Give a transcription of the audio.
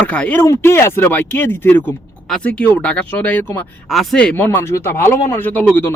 খায়। এরকম কে আছে রে ভাই? কে দিতে এরকম আছে কেউ ঢাকা শহরে? এরকম আছে মন মানসিকতা, ভালো মন মানসিকতা লোক তো।